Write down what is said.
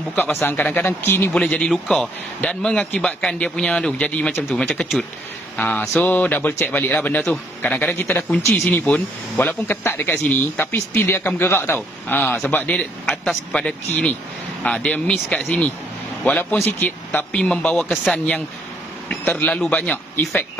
Buka pasang, kadang-kadang key ni boleh jadi luka dan mengakibatkan dia punya tu jadi macam tu, macam kecut. So double check balik lah benda tu. Kadang-kadang kita dah kunci sini pun, walaupun ketat dekat sini, tapi still dia akan bergerak tau. Sebab dia atas kepada key ni. Dia miss kat sini. Walaupun sikit, tapi membawa kesan yang terlalu banyak efek.